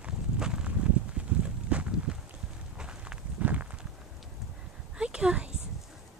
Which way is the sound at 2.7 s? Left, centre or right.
Centre.